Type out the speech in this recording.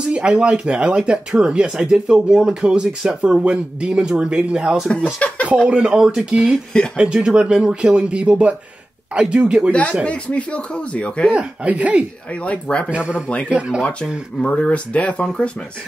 I like that. I like that term. Yes, I did feel warm and cozy, except for when demons were invading the house and it was cold and Arctic-y, and gingerbread men were killing people, but I do get what you're saying. That makes me feel cozy, okay? Yeah. I like wrapping up in a blanket and watching Murderous Death on Christmas.